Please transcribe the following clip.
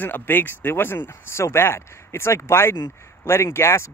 It wasn't so bad. It's like Biden letting gas